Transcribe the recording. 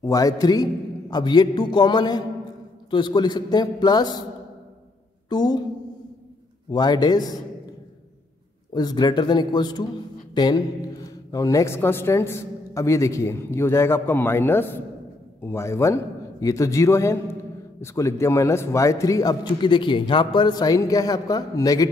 Y3, अब ये 2 common है तो इसको लिख सकते हैं plus 2 y dash is greater than equals to 10। Now next constraints, अब ये देखिए ये हो जाएगा आपका माइनस y1, ये तो 0 है, इसको लिख दिया माइनस y3। अब चूंकि देखिए यहाँ पर साइन क्या है आपका नेगेटिव।